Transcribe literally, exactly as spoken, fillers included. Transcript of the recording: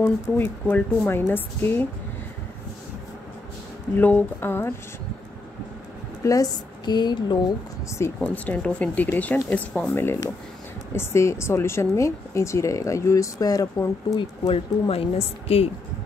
Two equal to minus k log R plus k log C, constant of integration इस form में ले लो, इससे solution में easy रहेगा। U square upon two equal to minus k।